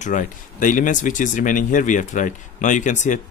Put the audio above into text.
To write the elements which is remaining here, we have to write. Now you can see